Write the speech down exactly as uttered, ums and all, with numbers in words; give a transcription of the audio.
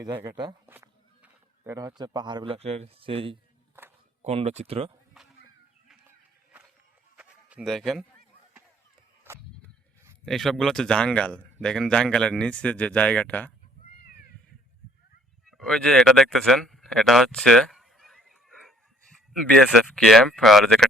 এই জায়গাটা, এটা হচ্ছে পাহাড় বিলাসের সেই খণ্ডচিত্র। দেখেন, এইসবগুলো হচ্ছে জাঙ্গাল। দেখেন জাঙ্গালের নিচে যে জায়গাটা, ওই যে এটা দেখতেছেন, এটা হচ্ছে বিএসএফ ক্যাম্প। আর যেটা।